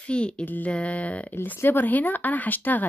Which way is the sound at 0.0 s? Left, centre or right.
Centre.